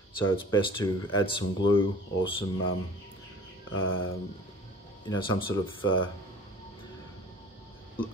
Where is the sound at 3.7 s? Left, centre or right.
Left.